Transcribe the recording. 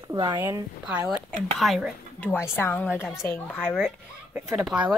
Ryan, pilot, and pirate. Do I sound like I'm saying pirate for the pilot?